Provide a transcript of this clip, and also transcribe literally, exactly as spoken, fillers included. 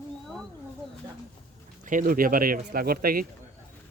খেয়ে দৌড়িয়ে বাড়ি গেছিলা ঘর থেকে।